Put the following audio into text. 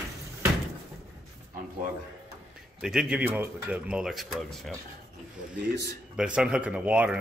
Unplug. They did give you the Molex plugs, yeah. Unplug these. But it's unhooking the water.